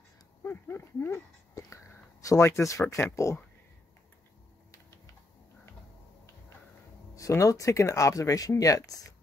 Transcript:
So like this, for example. So no taking observation yet.